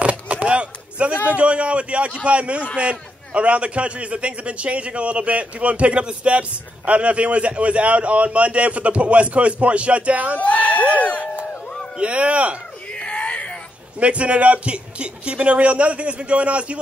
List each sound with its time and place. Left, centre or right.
0.0 s chop: right
1.3 s a man's voice: right
10.4 s speech: left
12.0 s a man's voice: right
12.9 s a sound: left
13.9 s a man's voice: right